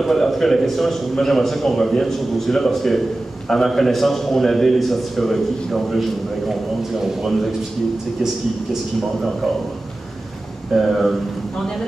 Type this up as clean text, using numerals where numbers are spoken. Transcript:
En tout cas, la question est, moi j'aimerais ça qu'on revienne sur ce dossier-là parce que, à ma connaissance, on avait les certificats requis. Donc là, je voudrais comprendre, on pourra nous expliquer qu'est-ce qui manque encore. On avait